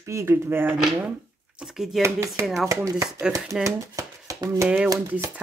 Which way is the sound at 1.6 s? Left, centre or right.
Centre.